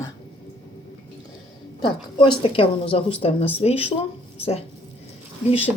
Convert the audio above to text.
Так, ось таке воно загусте в нас вийшло. Все. Більше.